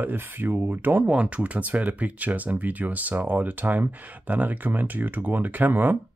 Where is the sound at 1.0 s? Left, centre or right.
Right.